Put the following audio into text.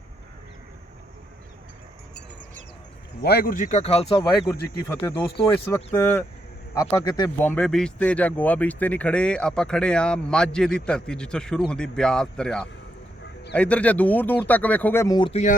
واہگرو جی کا خالصہ، واہگرو جی کی فتح۔ دوستو، اس وقت آپاں کتے بمبے بیچ تے جاں گوا بیچ تے نہیں کھڑے، آپاں کھڑے آں ماجھے دی دھرتی، جتھوں شروع ہوندی بیاس دریا۔ ایدھر جے دور دور تک ویکھو گے، مورتیاں۔